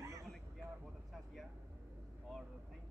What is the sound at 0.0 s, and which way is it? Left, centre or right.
Vehicle, right.